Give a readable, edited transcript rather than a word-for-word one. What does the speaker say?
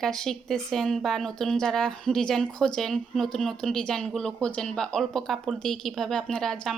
কাজ শিখতেছেন বা নতুন যারা ডিজাইন খোঁজেন, নতুন নতুন ডিজাইনগুলো খোঁজেন বা অল্প কাপড় দিয়ে কিভাবে আপনারা জামা।